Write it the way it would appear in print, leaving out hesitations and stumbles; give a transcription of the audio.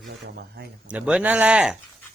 เราจะมาให้นะครับ เดี๋ยวเบิร์นนั่นแหละ